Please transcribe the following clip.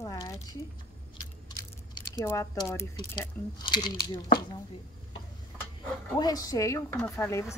Que eu adoro e fica incrível, vocês vão ver. O recheio, como eu falei, vocês